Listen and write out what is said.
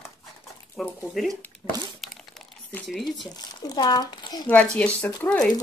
Руку убери. Кстати, видите? Да. Давайте я сейчас открою и